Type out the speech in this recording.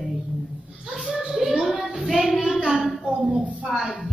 Δεν ήταν ομοφάγοι.